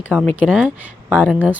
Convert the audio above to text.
காமிக்கிறேன் பாருங்கள்.